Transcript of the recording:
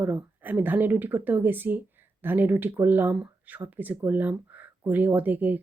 আমি ধানের রুটি করতেও গেছি, ধানের রুটি করলাম, সব কিছু করলাম, করে ওদেরকে।